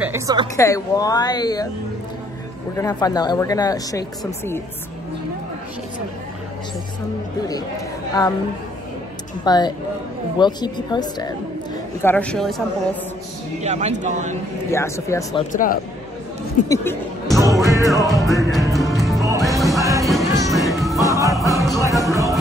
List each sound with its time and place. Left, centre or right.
0.0 s a woman's voice: centre
0.6 s speech: centre
2.8 s speech: centre
9.4 s a woman's voice: centre
13.6 s a man's voice: centre
14.7 s speech: centre
15.5 s a man's voice: left
16.6 s speech: centre
17.4 s music: centre